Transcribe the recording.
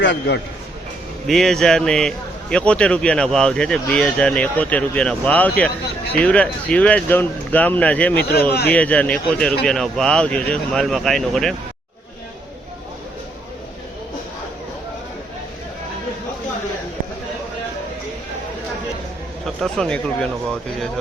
2071 રૂપિયાના ભાવ છે તે 2071 રૂપિયાના ભાવ છે. શિવરાજ ગામના છે મિત્રો. 2071 રૂપિયાના ભાવ થયો છે. માલમાં કાંઈ ન કરે. 1701 રૂપિયાનો ભાવ થયો છે.